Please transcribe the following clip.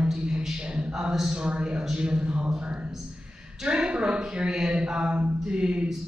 Depiction of the story of Judith and Holofernes. During the Baroque period, the